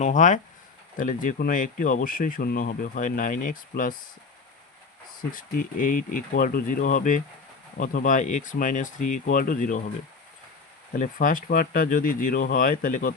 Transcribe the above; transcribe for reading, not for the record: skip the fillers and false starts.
হয়, তাহলে যে কোনো একটি অবশ্যই শূন্য হবে। হয় 9x plus 68 equal to 0 হবে, অথবা x minus 3 equal to 0 হবে। তাহলে ফার্স্ট পার্টটা যদি জিরো হয়, তাহলে কত?